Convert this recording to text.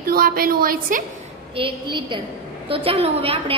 કેટલું આપેલું હોય છે? 1 લીટર. તો ચાલો, હવે આપણે